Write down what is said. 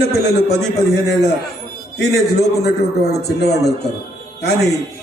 పిల్లలు 10-15 ఏళ్ల టీనేజ్ లోపు ఉన్నటువంటి వాళ్ళు చిన్నవాళ్ళు అవుతారు. కానీ